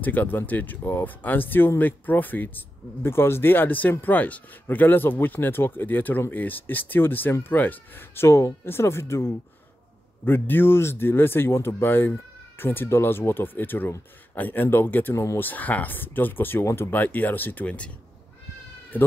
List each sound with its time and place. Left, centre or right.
0.0 s speech: left